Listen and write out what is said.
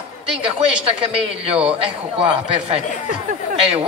Tenga questa che è meglio. Ecco qua, perfetto. E